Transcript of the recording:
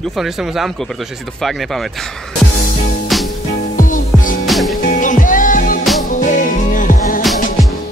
Dúfam, že som ju zamkol, pretože si to fakt nepamätám.